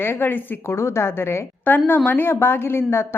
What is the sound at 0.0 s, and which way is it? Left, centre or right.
A woman's voice, left.